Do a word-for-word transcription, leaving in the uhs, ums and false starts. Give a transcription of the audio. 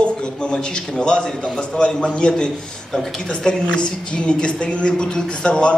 И вот мы мальчишками лазили, там доставали монеты, там какие-то старинные светильники, старинные бутылки с орлами.